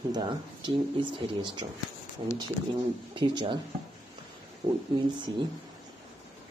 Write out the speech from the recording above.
The team is very strong, and in future we will see.